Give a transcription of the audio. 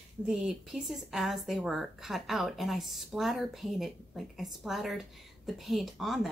The pieces as they were cut out, and I splatter painted, like I splattered the paint on them.